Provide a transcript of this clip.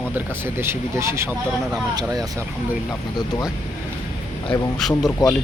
আমাদের কাছে দেশি বিদেশি সব ধরনের আমের চারাই আছে আলহামদুলিল্লাহ আপনাদের দোয়ায়, এবং সুন্দর কোয়ালিটি।